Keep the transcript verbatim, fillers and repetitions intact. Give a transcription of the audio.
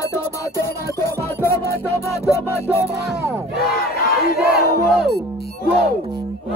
Toma, toma, toma, toma, toma, toma, toma. E uou, uou.